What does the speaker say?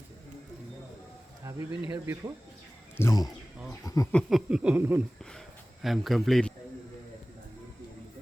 Have you been here before? No. Oh. No. I am completely.